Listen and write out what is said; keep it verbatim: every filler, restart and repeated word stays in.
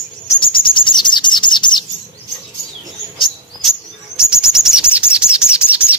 (no speech)